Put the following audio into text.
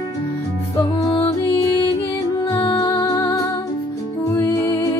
Falling in love with.